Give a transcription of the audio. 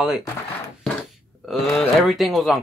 Everything was on.